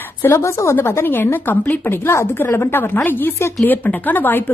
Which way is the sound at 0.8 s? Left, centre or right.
Left.